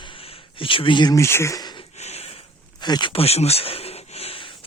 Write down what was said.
2022 ekip başımız.